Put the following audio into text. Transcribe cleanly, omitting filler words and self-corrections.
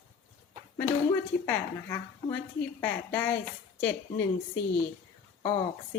มาดูงวดที่ 8 นะคะ งวดที่ 8 ได้ 714 ออก